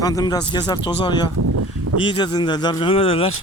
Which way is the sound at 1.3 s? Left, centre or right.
Right.